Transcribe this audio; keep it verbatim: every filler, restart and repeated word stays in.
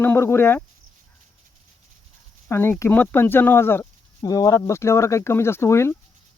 Number गोरे आहे आणि किंमत पंच्याण्णव हजार. व्यवहारात बसल्यावर काही कमी जास्त होईल.